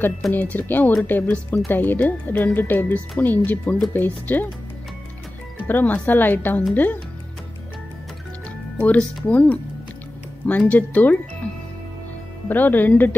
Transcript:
Cut பண்ணி வச்சுருக்கேன். 1 table spoon தயிர், 2 டேபிள் ஸ்பூன் இஞ்சி பூண்டு பேஸ்ட்டு, அப்புறம் மசாலா ஐட்டம் வந்து 1 ஸ்பூன் மஞ்சத்தூள், அப்புறம் 2.